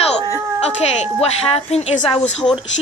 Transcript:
No. Okay, what happened is I was holding. She.